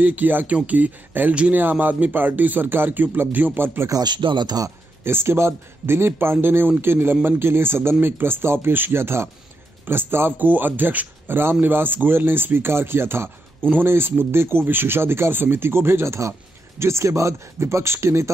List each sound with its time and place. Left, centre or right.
0.0 s speech: right
3.9 s speech: right
5.0 s speech: right